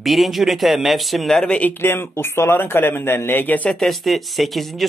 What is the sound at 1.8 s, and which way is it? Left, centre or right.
Speech, left.